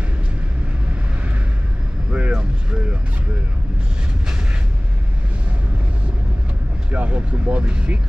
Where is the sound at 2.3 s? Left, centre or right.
Right.